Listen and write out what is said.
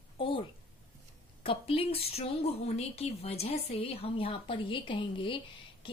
और coupling strong होने की वजह से हम यहाँ पर ये कहेंगे कि